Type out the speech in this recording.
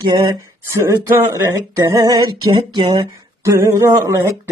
ye, starek derket ye, kralek.